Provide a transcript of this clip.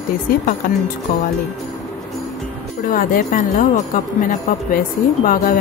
తీసి పక్కన ఉంచుకోవాలి. ఇప్పుడు అదే ప్యాన్లో ఒక కప్పు మినపప్పు వేసి బాగా